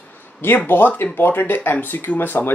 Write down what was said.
ये बहुत इंपॉर्टेंट है एमसीक्यू में समझ।